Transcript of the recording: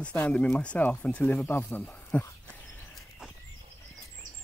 Understand them in myself and to live above them.